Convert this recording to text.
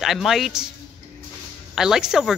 I like silver.